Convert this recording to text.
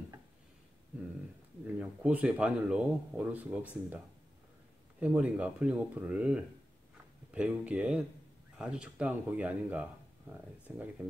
일명 고수의 반열로 오를 수가 없습니다. Hammering과 pulling off를 배우기에 아주 적당한 곡이 아닌가 생각이 됩니다.